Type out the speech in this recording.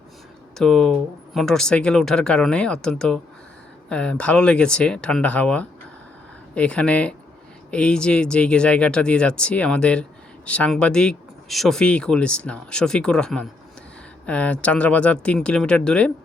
তো মোটর সাইকেলে ওঠার কারণে অত্যন্ত ভালো লেগেছে ঠান্ডা হাওয়া। এখানে এই যে যেই জায়গাটা দিয়ে যাচ্ছি, আমাদের সাংবাদিক শফিকুর রহমান, চান্দ্রাবাজার 3 কিলোমিটার দূরে।